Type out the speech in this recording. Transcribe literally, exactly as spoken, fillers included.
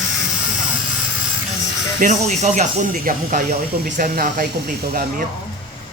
Pero kung ikaw gyapon, di gyapon kaya oy kung bisan na kay kompleto gamit. Oo.